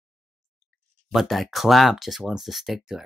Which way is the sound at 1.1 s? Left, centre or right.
Centre.